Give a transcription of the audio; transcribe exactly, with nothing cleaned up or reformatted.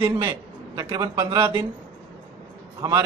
दिन में तकरीबन पंद्रह दिन हमारे।